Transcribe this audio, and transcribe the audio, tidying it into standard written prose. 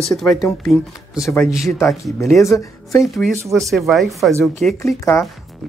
Você vai ter um PIN, você vai digitar aqui, beleza? Feito isso, você vai fazer o quê? Clicar.